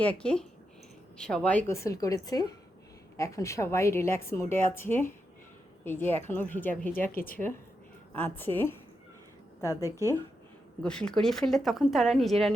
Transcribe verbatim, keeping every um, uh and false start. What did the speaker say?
একে সবাই গোসল করেছে, এখন সবাই রিল্যাক্স মুডে আছে। এই যে এখনও ভিজা ভিজা কিছু আছে, তাদেরকে গোসল করিয়ে ফেললে তখন তারা নিজেরা।